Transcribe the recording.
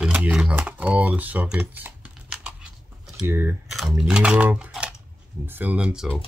Then here you have all the sockets. Here I'm in Europe, in Finland, so.